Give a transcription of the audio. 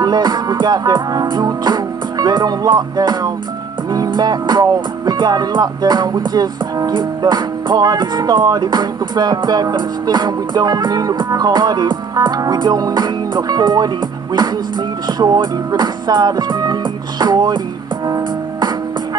Less, we got the YouTube red on lockdown. Me, Matt Raw, we got it locked down. We just get the party started, bring the rap back, understand we don't need no Bacardi. We don't need no 40, we just need a shorty. Right beside us, we need a shorty.